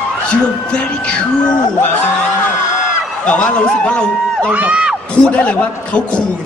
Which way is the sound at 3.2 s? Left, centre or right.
Left.